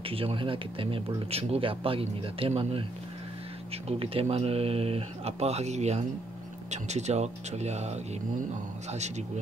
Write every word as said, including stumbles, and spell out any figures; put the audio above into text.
규정을 해놨기 때문에 물론 중국의 압박입니다. 대만을 중국이 대만을 압박하기 위한 정치적 전략임은 어, 사실이고요.